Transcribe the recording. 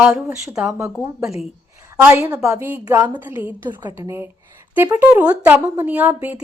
6 ವರ್ಷದ ಮಗು ಬಲಿ. ಅಯ್ಯನಬಾವಿ ಗ್ರಾಮದಲ್ಲಿ ದುರ್ಘಟನೆ. ತಿಪಟೂರು ತಮ್ಮ ಮನೆಯ ಬೀದಿ.